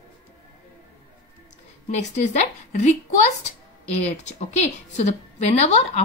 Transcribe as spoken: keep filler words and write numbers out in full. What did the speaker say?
Next is that request edge. Okay, so the whenever